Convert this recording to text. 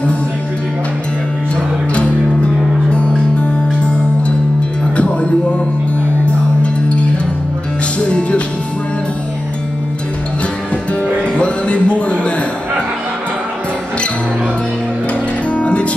I call you up, say you're just a friend, but I need more than that. I need